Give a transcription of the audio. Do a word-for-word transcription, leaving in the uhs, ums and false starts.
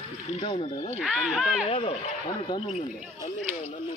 తింటా ఉందంట కదా, లేదు. టన్ను టన్ను ఉందంట. నన్ను.